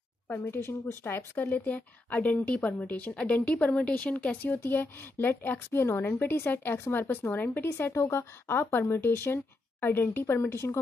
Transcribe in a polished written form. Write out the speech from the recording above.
Permutation कुछ types कर लेते हैं। Identity permutation, identity permutation कैसी होती है? Let X be a non empty set, X हमारे पास non empty set होगा। आप permutation, identity permutation को।